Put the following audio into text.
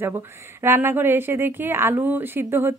যাব। রান্নাঘরে এসে দেখি আলু সিদ্ধ হচ্ছে।